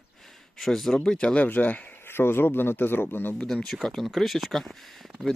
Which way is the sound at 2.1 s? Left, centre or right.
Left.